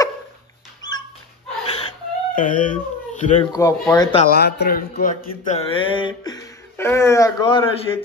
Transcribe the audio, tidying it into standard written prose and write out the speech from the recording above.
É, trancou a porta lá, trancou aqui também. É, agora, gente.